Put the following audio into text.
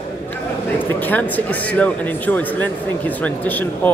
If the cantor is slow and enjoys lengthening his rendition